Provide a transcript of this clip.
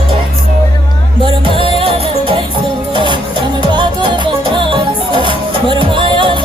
বড় মায়া লাগাইছো, আমার পাগল বানাইছো, বড় মায়া।